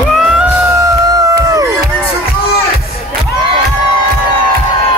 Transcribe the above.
Make some noise!